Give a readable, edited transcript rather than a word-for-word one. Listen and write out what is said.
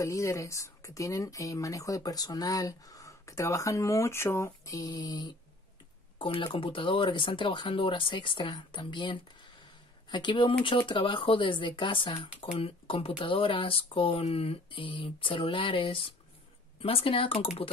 De líderes que tienen manejo de personal, que trabajan mucho con la computadora, que están trabajando horas extra también. Aquí veo mucho trabajo desde casa, con computadoras, con celulares, más que nada con computadoras.